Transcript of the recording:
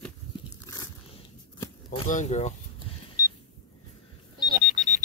Hold on, girl.